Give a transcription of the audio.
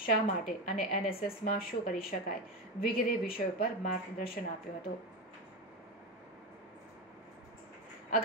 શા માટે અને એનએસએસમાં શું કરી શકાય વગેરે વિષયો પર માર્ગદર્શન આપ્યું હતું.